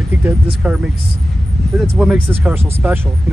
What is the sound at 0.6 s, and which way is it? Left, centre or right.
Speech, centre.